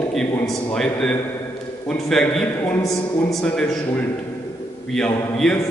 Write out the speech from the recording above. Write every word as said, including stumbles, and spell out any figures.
Gib uns heute und vergib uns unsere Schuld, wie auch wir